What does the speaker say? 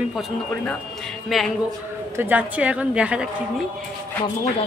আমি পছন্দ করি না ম্যাঙ্গো। তো যাচ্ছি এখন, দেখা যাক কি নিই। মাম্মাও।